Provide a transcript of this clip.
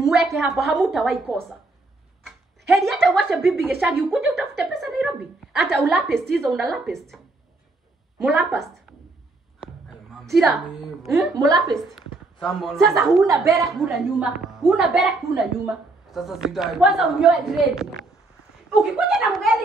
Mweke hapo, hamutawahi kosa. Heri hata uwache bibi Gicagi ukuje utafute pesa Nairobi. Hata ulapest hizo una lapest. Mulapest. Ay, mama, Tira. ni hivyo. Mulapest. Sasa mbona Sasa huna mbele, huna nyuma. Huna mbele, huna nyuma. Sasa sita Kwanza unyoe dread. Ukikuja na mgeni.